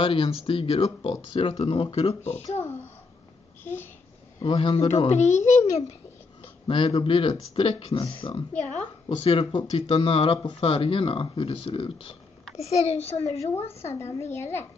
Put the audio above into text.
Färgen stiger uppåt. Ser du att den åker uppåt? Ja. Och vad händer då? Då blir det ingen prick. Nej, då blir det ett streck nästan. Ja. Och ser du på, titta nära på färgerna hur det ser ut. Det ser ut som rosa där nere.